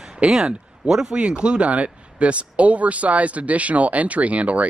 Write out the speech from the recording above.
And what if we include on it this oversized additional entry handle right